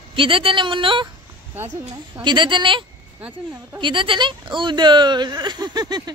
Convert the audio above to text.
किधर चले मुन्नू? कहाँ चलना है? किधर चले? कहाँ चलना है बताओ? किधर चले? उधर।